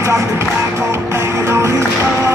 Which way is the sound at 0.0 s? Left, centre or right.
Right.